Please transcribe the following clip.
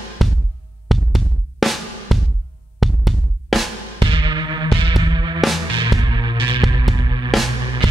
(no speech)